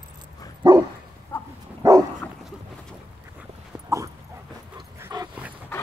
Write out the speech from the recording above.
(no speech)